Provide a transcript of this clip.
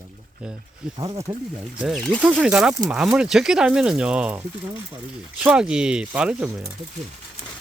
예. 이게 다르가 될 일이 아닌데. 예, 육통송이 달 아프면 아무래도 적게 달면은요, 적게 달면 빠르지. 수확이 빠르죠, 뭐요. 그렇지.